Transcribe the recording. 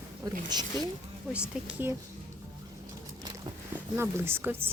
Ручки ось такі на блискавці.